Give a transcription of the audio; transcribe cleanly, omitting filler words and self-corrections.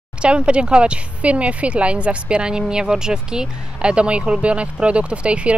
Chciałabym podziękować firmie Fitline za wspieranie mnie w odżywki. Do moich ulubionych produktów tej firmy.